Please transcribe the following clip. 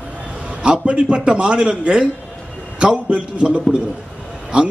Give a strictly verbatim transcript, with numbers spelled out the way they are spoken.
அப்படிப்பட்ட மாநிலங்கள் கவ் பெல்ட் சொல்லப்படுகிறது.